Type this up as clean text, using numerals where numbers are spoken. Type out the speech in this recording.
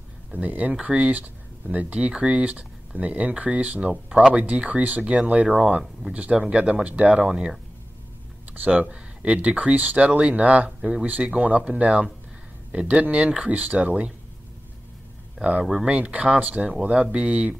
Then they increased, then they decreased, then they increased, and they'll probably decrease again later on. We just haven't got that much data on here. So it decreased steadily. Nah, we see it going up and down. It didn't increase steadily. Remained constant. Well, that'd be